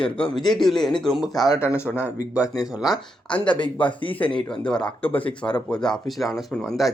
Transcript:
இருக்கும். விஜய் டிவியில் எனக்கு ரொம்ப ஃபேவரட்டான ஷோனா பிக் பாஸ்னே சொல்லலாம். அந்த Bigg Boss season 8 வந்து வர அக்டோபர் 6 வரப்போகுது. அஃபிஷியல் அனௌன்ஸ்மெண்ட் வந்தாச்சு.